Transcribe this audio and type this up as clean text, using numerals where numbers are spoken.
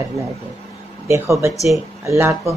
करना है। देखो बच्चे, अल्लाह को।